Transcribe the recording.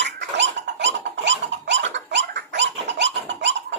(no speech)